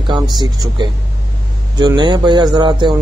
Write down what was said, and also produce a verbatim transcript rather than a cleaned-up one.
काम सीख चुके हैं। जो नए भाई हज़रात हैं।